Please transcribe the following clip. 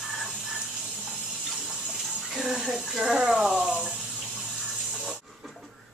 Good girl.